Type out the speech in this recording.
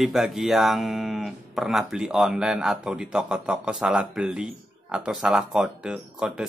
Bagi yang pernah beli online atau di toko-toko salah beli atau salah kode